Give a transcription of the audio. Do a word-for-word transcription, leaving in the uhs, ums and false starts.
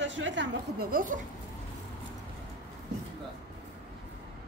شوية عم باخد بابا.